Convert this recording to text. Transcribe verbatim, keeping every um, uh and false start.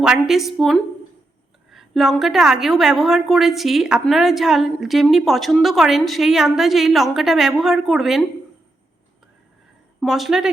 One teaspoon. লঙ্কাটা আগেও ব্যবহার করেছি, আপনারা ঝাল যেমনি পছন্দ করেন সেই আন্দাজেই লঙ্কাটা ব্যবহার করবেন। মশলাটা।